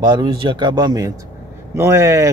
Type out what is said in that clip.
Barulhos de acabamento. Não é.